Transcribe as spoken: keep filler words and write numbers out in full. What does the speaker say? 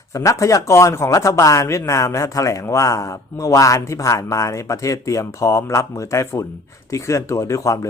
สำนักพยากรณ์ของรัฐบาลเวียดนามนะครับแถลงว่าเมื่อวานที่ผ่านมาในประเทศเตรียมพร้อมรับมือไต้ฝุ่นที่เคลื่อนตัวด้วยความเร็ว